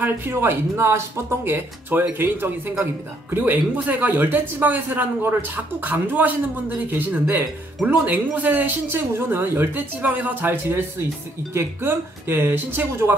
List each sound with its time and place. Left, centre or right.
0.0 s speech: right
8.8 s speech: right
10.0 s speech: right